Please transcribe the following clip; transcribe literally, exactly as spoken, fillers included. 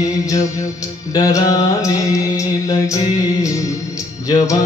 जब डराने लगे जवान।